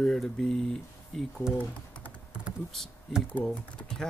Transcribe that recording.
To be equal, oops, equal to